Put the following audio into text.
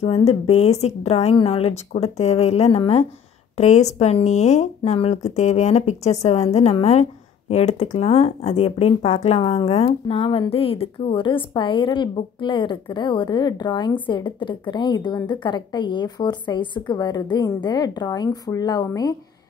இது வந்து பேசிக் drawing knowledge கூட தேவையில்லை. நம்ம ட்ரேஸ் பண்ணியே நம்மளுக்கு தேவையான பிக்சர்ஸை வந்து நம்ம எடுத்துக்கலாம். அது எப்படின்னு பார்க்கலாம் வாங்க. நான் வந்து இதுக்கு ஒரு ஸ்பைரல் புக்கில் இருக்கிற ஒரு ட்ராயிங்ஸ் எடுத்துருக்கிறேன். இது வந்து கரெக்டாக A4 சைஸுக்கு வருது. இந்த ட்ராயிங் ஃபுல்லாகவுமே.